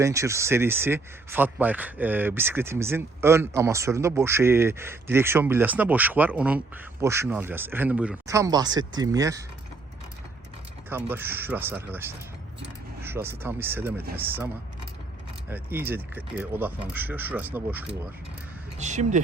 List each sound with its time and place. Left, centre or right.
0.0 s speech: centre
10.8 s speech: centre
18.8 s speech: centre